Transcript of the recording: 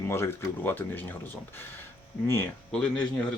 Може відкалібрувати нижній горизонт. Ні, коли нижній горизонт.